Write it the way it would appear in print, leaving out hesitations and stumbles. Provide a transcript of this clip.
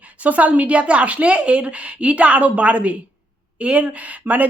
Social মিডিয়াতে আসলে এর ইটা আরও বাড়বে, এর মানে।